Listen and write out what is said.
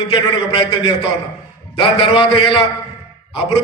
ఒక ప్రయత్నం చేస్తా ఉన్నా. దాని తర్వాత ఎలా అభివృద్ధి.